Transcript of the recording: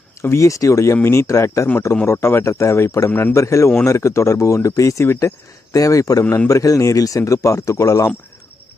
விஎஸ்டியுடைய mini tractor மற்றும் rotavator தேவைப்படும் நண்பர்கள் ஓனருக்கு தொடர்பு கொண்டு பேசிவிட்டு தேவைப்படும் நண்பர்கள் நேரில் சென்று பார்த்து கொள்ளலாம்.